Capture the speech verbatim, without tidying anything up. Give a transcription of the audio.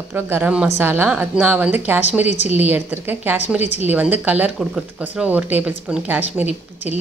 அப்புறம் கரம் மசாலா. அது நான் வந்து காஷ்மீரி சில்லி எடுத்திருக்கேன். காஷ்மீரி சில்லி வந்து கலர் கொடுக்கறதுக்கோசரம் ஒரு table spoon Kashmiri chilli.